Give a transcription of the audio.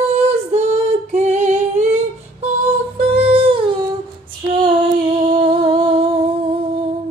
The King of Israel.